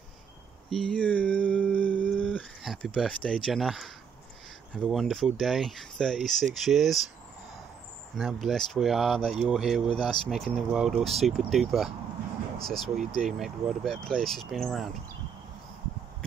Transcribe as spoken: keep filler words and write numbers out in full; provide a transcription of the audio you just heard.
You. Happy birthday, Jenna. Have a wonderful day. thirty-six years. And how blessed we are that you're here with us, making the world all super duper. So that's what you do, make the world a better place just being around.